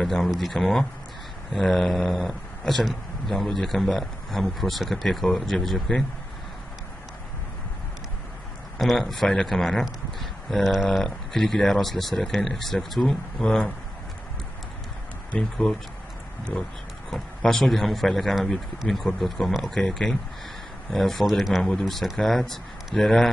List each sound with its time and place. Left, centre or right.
0.0 s speech: centre
8.7 s speech: centre
15.3 s speech: centre
17.1 s speech: centre